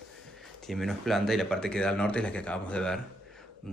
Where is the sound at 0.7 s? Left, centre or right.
Centre.